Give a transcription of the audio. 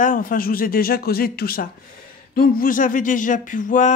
Enfin, je vous ai déjà causé de tout ça. Donc, vous avez déjà pu voir.